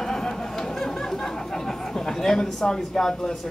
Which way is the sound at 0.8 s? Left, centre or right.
Centre.